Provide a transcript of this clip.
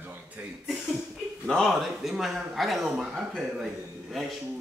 Joint tapes. No, they might have. I got it on my iPad, like the actual.